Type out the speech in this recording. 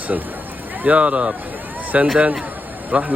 Ya Rab, senden rahmet.